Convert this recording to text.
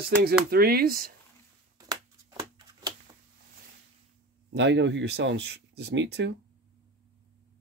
Things in threes. Now you know who you're selling this meat to.